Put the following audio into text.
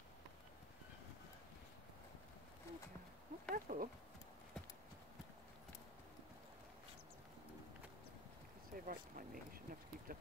Okay. Oh, careful. If you stay right behind me, you shouldn't have to keep ducking.